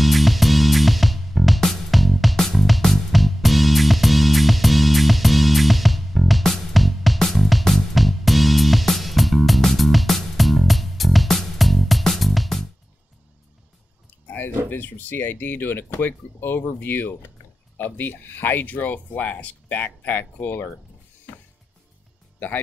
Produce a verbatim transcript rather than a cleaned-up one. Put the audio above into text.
Hi, this is Vince from C I D doing a quick overview of the Hydro Flask backpack cooler. The